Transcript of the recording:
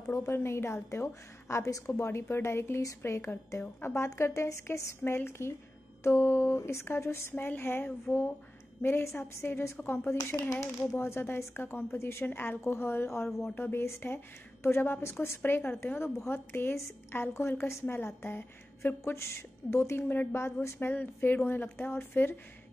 कपड़ों पर नहीं डालते हो, आप इसको बॉडी पर डायरेक्टली स्प्रे करते हो। अब बात करते हैं इसके स्मेल की। तो इसका जो स्मेल है वो मेरे हिसाब से जो इसका कॉम्पोजिशन है वो बहुत ज़्यादा, इसका कॉम्पोजिशन अल्कोहल और वाटर बेस्ड है। तो जब आप इसको स्प्रे करते हो तो बहुत तेज़ अल्कोहल का स्मेल आता है, फिर कुछ 2-3 मिनट बाद वो स्मेल फेड होने लगता है और फिर